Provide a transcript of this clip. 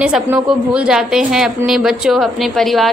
सपनों को भूल जाते हैं, अपने बच्चों, अपने परिवार।